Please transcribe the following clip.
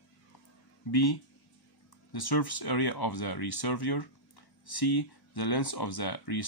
B. The surface area of the reservoir. C. The length of the